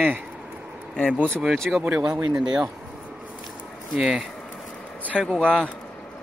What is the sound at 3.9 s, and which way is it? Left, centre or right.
Speech, centre.